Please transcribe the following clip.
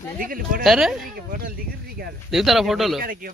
అరే దిగుతారా ఫోటోలు?